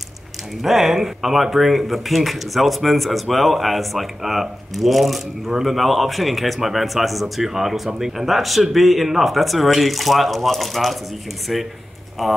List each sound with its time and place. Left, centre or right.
0.6 s speech: centre